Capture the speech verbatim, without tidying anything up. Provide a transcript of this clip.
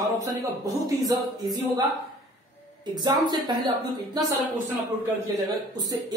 Option रहेगा, बहुत ही easy होगा। एग्जाम से पहले आप लोग इतना सारा क्वेश्चन अपलोड कर दिया जाएगा, उससे।